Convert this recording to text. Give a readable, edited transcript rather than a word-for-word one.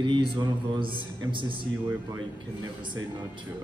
It is one of those MCC whereby you can never say no to.